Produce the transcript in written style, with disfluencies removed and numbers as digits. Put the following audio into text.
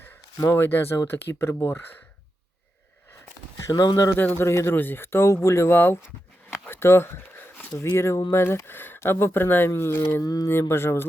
Мова йде за отакий прибор. Шановна родина, дорогі друзі, хто вболівав, хто вірив у мене, або принаймні не бажав зла.